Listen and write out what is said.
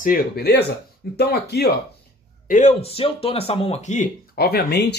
Beleza? Então aqui, ó, se eu tô nessa mão aqui, obviamente.